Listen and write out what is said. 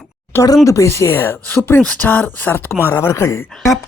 தொடர்ந்து பேசிய supreme star Sarathkumar அவர்கள்,